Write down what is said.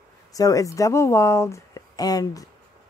So it's double walled and